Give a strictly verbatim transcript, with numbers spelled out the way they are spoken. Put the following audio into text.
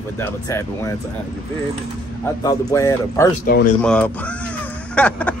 For double tapping one time, you feel me? I thought the boy had a burst on his motherfucker.